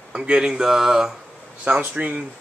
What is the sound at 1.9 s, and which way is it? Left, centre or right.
Speech, right.